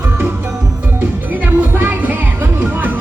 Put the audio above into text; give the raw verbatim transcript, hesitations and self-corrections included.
มีแต่ผู้ชายแท้ต้องมีก้อน